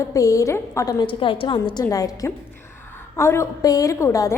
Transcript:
പേര് ഓട്ടോമാറ്റിക്കായിട്ട് വന്നിട്ടുണ്ടായിരിക്കും. ആ ഒരു പേര് കൂടാതെ.